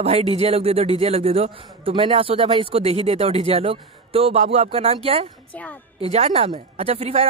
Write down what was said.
भाई डीजे लोग दे दो, डीजे लोग दे दो। तो मैंने आज सोचा भाई इसको दे ही देता हूँ डीजे लोग। तो बाबू आपका नाम क्या है? इजाज नाम है। अच्छा, फ्री फायर।